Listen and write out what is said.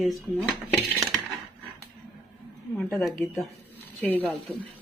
చేసుకుందాం. మంట తగ్గిద్దాం, చేయగలుగుతుంది.